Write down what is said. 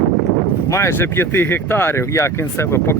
Майже 5 гектарів, як він себе показав.